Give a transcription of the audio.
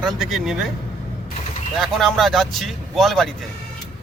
ঘাটাল থেকে নেবে। তো এখন আমরা যাচ্ছি গোয়ালবাড়িতে।